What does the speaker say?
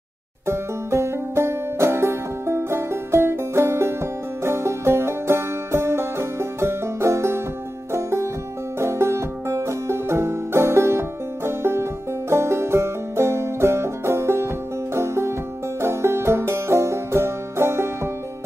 (no speech)